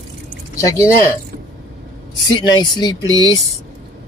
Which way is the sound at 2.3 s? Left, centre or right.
Centre.